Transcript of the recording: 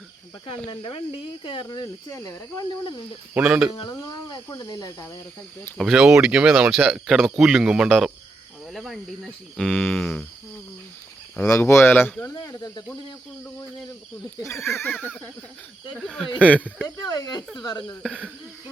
അപ്പൊ കണ്ണന്റെ വണ്ടി കേറണുണ്ട്. ചിലവരൊക്കെ വണ്ടി കൊണ്ടുവന്നുണ്ട്. കൊണ്ടുവന്നുണ്ട്. ഞങ്ങളൊന്നും കൊണ്ടുവന്നില്ല കേട്ടാ, വേറെ സ്ഥലത്ത്. പക്ഷെ ഓടിക്കുമ്പോ നമ്മൾ കിടന്ന് കുലുങ്ങും പണ്ടാറും. അതുപോലെ വണ്ടി നശിക്കും. അപ്പൊ നമുക്ക് പോയാലാ? എനിക്ക് നേരത്തെ കുണ്ടിനെ കുണ്ടും കുണ്ടിനും തെറ്റിപ്പോയി, തെറ്റിപ്പോയി guys പറഞ്ഞത്.